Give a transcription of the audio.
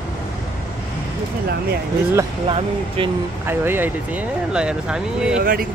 लामै आयो। ल लामै ट्रेन आयो है अहिले चाहिँ। ल हेर्नुहोस् हामी अगाडिको।